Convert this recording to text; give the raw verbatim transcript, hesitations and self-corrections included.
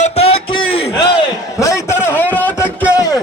ಮಾತಾ ಕಿ! ರೈತರ ಹೋರಾಟಕ್ಕೆ.